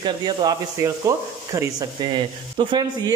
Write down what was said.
कर दिया, तो आप इस शेयर्स को खरीद सकते हैं। तो फ्रेंड्स, ये